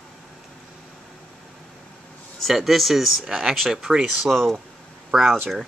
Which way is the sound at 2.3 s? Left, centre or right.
Centre.